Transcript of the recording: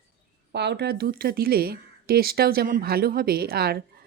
powder দুধটা দিলে টেস্টটাও যেমন ভালো হবে আর